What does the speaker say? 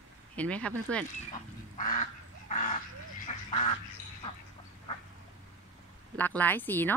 เห็นไหมคะเพื่อนๆ หลากหลายสีเนาะ